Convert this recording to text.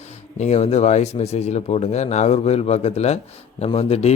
நீங்கள் வந்து வாய்ஸ் மெசேஜில் போடுங்க. நாகர்கோவில் பக்கத்தில் நம்ம வந்து டி.